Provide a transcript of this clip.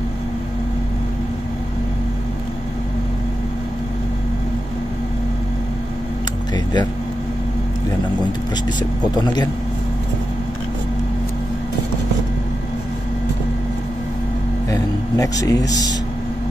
Okay, there. Then I'm going to press this button again. And next is